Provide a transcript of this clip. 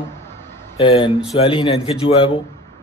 Su-aalihiina aan idinka jawaabo.